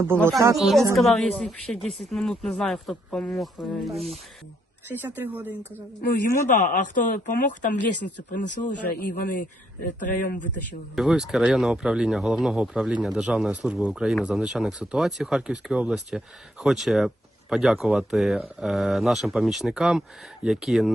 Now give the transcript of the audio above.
Було так. Він сказав, якщо б ще 10 минут, не знаю, хто б помог йому. 63 года він казав. Ну, йому да, а хто помог, там лестницю принесли вже, і вони троєм витащили. Чугуївське районне управління Головного управління Державної служби України з надзвичайних ситуацій у Харківській області хоче подякувати нашим помічникам, які